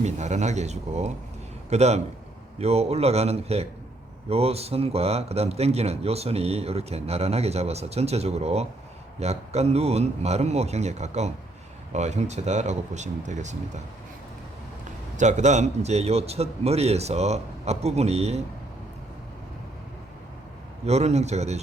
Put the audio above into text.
나란하게 해주고, 그 다음 요 올라가는 획, 요 선과 그 다음 당기는 요 선이 이렇게 나란하게 잡아서 전체적으로 약간 누운 마름모형에 가까운 형체다라고 보시면 되겠습니다. 자, 그 다음 이제 요 첫 머리에서 앞부분이 요런 형태가 되죠.